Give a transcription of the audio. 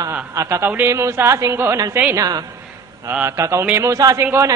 Akka qawlii Muusaa singoonan seenaa. Akka qawmii Muusaa singoonan.